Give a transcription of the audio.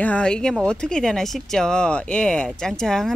야, 이게 뭐 어떻게 되나 싶죠. 예, 짱짱.